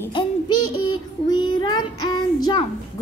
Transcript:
In PE, we run and jump.